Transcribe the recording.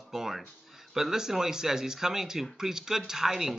born. But listen to what he says. He's coming to preach good tidings.